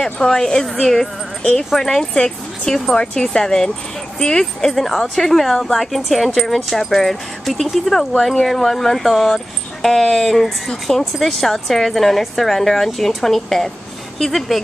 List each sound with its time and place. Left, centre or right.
0.0 s a woman's voice: centre